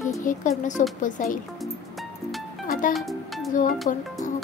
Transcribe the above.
हे करणं सोपं जाईल. आता जो आपण